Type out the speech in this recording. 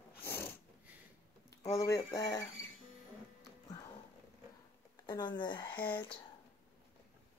All the way up there. And on the head.